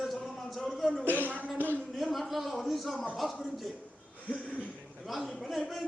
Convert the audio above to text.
చివరకు నువ్వేం మాట్లాడినా, నిన్నేం మాట్లాడాలా, వదిలేసావు మా బాస్ గురించి. ఇవాళ నీ పని అయిపోయింది.